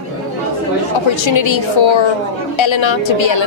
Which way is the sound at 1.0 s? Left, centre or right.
Left.